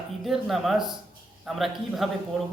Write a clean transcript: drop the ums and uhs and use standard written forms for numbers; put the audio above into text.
ঈদের নামাজ আমরা কিভাবে পড়ব?